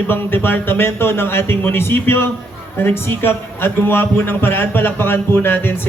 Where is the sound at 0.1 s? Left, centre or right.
Left.